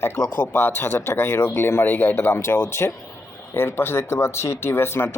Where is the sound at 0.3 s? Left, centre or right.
Left.